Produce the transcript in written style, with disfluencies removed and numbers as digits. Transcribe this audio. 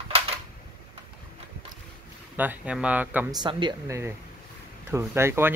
Đây, em cắm sẵn điện này để thử đây các bác.